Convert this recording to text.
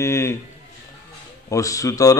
অচ্যুতর।